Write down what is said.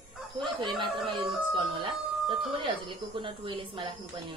थोरै थोरै मात्रामा यो मिक्स गर्नु होला र थोरै हजुरले कोकोनट ओइल यसमा राख्नुपर्ने।